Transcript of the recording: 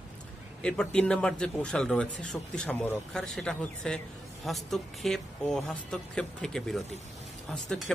এরপর 3 নম্বর যে কৌশল রয়েছে শক্তি সাম্য রক্ষার, সেটা হচ্ছে হস্তক্ষেপ ও হস্তক্ষেপ থেকে বিরতি। হস্তক্ষেপ।